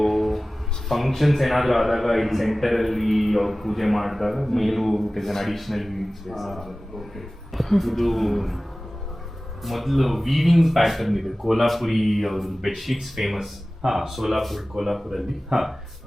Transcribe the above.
Functions ಏನಾದರೂ ಆದಾಗ ಇಲ್ಲಿ ಸೆಂಟರ್ ಅಲ್ಲಿ ಅವ್ರು ಪೂಜೆ ಮಾಡಿದಾಗ ಮೇಲೂ it is an additional viewing space. ಇದು ಮೊದಲು ವೀವಿಂಗ್ ಪ್ಯಾಟರ್ನ್ ಇದೆ. ಕೋಲಾಪುರಿ ಅವ್ರದ್ದು ಬೆಡ್ಶೀಟ್ಸ್ ಫೇಮಸ್. ಸೋಲಾಪುರ್, ಕೋಲಾಪುರಲ್ಲಿ.